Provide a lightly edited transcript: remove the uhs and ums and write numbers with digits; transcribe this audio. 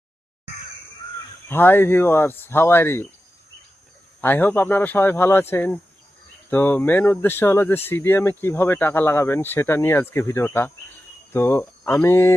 Hi viewers, how are you? I hope আপনারা সবাই ভালো আছেন। তো মেন উদ্দেশ্য হলো যে সিডিএমে কিভাবে টাকা লাগাবেন সেটা নিয়ে আজকে ভিডিওটা। তো আমি